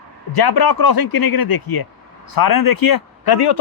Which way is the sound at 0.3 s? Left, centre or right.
Left.